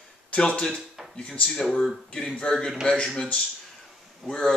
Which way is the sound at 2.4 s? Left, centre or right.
Centre.